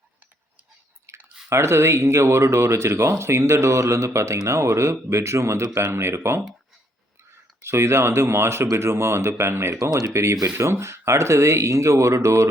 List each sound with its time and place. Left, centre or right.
1.1 s chewing: right
1.5 s speech: right
7.6 s speech: right
9.9 s speech: right